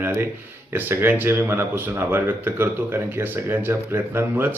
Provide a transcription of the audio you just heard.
मिळाले. या सगळ्यांचे मी मनापासून आभार व्यक्त करतो, कारण की या सगळ्यांच्या प्रयत्नांमुळेच.